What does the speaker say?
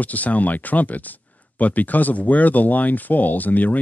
To sound like trumpets, but because of where the line falls in the arrangement.